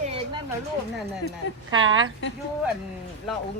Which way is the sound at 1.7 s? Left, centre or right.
Right.